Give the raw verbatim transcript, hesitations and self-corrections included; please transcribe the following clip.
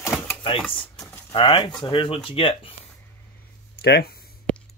In the face. All right, so here's what you get. Okay.